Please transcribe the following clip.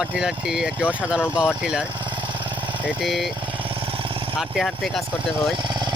টিলারটি একটি অসাধারণ power tiller. এটি হাঁটতে হাঁটতে কাজ করতে হয়।